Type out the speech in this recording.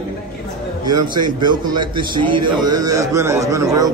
You know what I'm saying? Bill collector, she. It's been a real.